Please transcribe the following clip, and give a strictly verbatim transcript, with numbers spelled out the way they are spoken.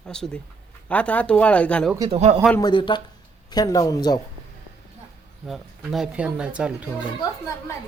असू दे. आता आता वाळाय घाला. ओके, हॉ हॉलमध्ये टाक, फॅन लावून जाऊ. हा, नाही, फॅन नाही चालू ठेवून जाऊ. बसणार नाही.